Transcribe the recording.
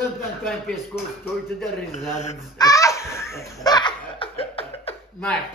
Santo Antônio pescoço torto da risada. Mas.